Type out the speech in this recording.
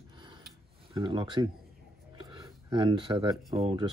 And it locks in. And so that all just